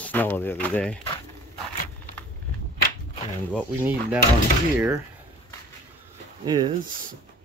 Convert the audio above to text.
Snow the other day. And what we need down here is